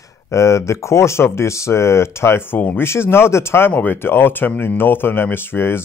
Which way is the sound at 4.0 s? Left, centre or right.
Left.